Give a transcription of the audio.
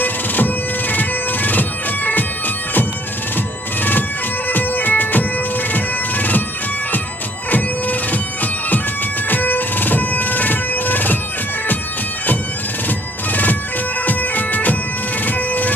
(no speech)